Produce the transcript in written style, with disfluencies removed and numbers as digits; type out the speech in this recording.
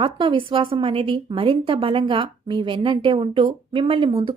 ఆత్మవిశ్వాసం అనేది మరింత బలంగా మీ వెన్నంటే ఉంటూ మిమ్మల్ని ముందుకు.